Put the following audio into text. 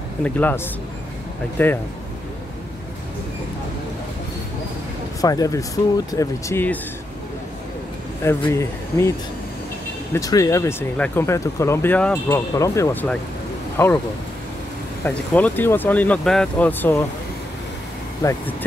In a glass, like there. Find every fruit, every cheese, every meat, literally everything. Like compared to Colombia, bro, Colombia was like horrible. Like the quality was only not bad, also like the